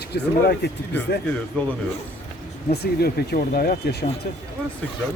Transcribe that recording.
Açıkçası merak ettik biz de. Geliyoruz, dolanıyoruz. Nasıl gidiyor peki orada hayat, yaşantı? Orası güzel.